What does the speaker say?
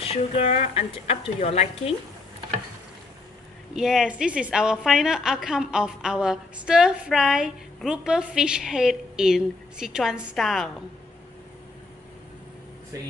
Sugar and up to your liking. Yes, this is our final outcome of our stir-fry grouper fish head in Sichuan style.